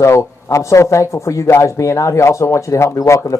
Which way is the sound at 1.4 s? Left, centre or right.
Left.